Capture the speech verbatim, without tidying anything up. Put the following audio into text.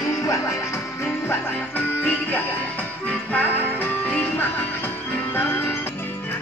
Dua, dua, tiga, empat, lima, enam.